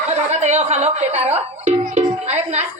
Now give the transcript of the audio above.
बघा ते यो खालो पेटारो. ऐक ना.